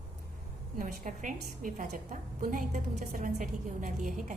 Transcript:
नमस्कार फ्रेंड्स, मी प्राजक्ता पुन्हा एकदा तुमच्या सर्वांसाठी घेऊन आली आहे काही.